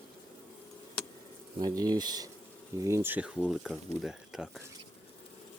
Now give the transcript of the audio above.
Надіюсь, і в інших вуликах буде так.